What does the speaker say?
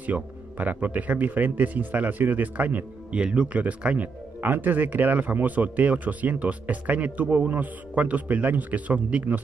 Para proteger diferentes instalaciones de Skynet y el núcleo de Skynet. Antes de crear al famoso T-800, Skynet tuvo unos cuantos peldaños que son dignos.